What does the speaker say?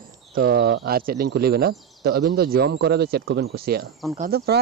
ᱛᱚ ᱟᱨ ᱪᱮᱫ ᱞᱤᱧ ᱠᱩᱞᱤ ᱵᱮᱱᱟ, ᱛᱚ ᱟᱹᱵᱤᱱ ᱫᱚ ᱡᱚᱢ ᱠᱚᱨᱮ ᱫᱚ ᱪᱮᱫ ᱠᱚᱵᱤᱱ ᱠᱩᱥᱤᱭᱟᱜᱼᱟ? ᱚᱱᱠᱟ ᱫᱚ ᱯᱨᱟᱭ।